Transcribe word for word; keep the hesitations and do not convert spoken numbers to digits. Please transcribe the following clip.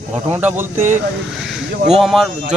ঘটনাটা বলতে ও আমার।